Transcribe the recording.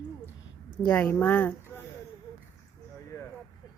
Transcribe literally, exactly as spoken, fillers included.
ใหญ่มาก